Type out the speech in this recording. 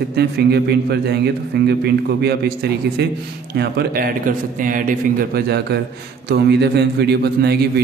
सकते हैं। फिंगरप्रिंट पर जाएंगे तो फिंगरप्रिंट को भी आप इस तरीके से यहाँ पर ऐड कर सकते हैं, add a finger पर जाकर। तो उम्मीद है फ्रेंड्स वीडियो पसंद आएगी।